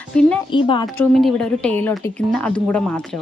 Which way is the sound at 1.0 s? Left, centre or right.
Centre.